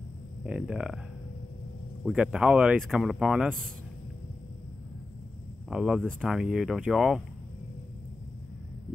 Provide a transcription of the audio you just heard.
And we got the holidays coming upon us. I love this time of year, don't you all?